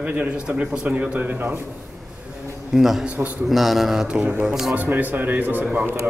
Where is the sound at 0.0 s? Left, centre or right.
Right.